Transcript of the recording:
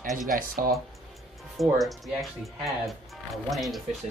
As you guys saw before, we actually have our one angelfish.